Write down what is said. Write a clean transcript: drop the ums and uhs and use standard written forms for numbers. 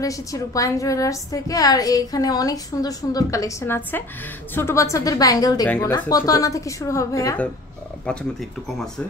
এসেছি রূপায়ণ জুয়েলার্স থেকে, আর এইখানে অনেক সুন্দর সুন্দর কালেকশন আছে। ছোট বাচ্চাদের ব্যাঙ্গেল দেখবো না, কত আনা থেকে শুরু হবে ভাইয়া? 5 আনা থেকে একটু কম আছে।